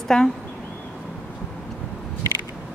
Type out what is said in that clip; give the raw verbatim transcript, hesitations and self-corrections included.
Está.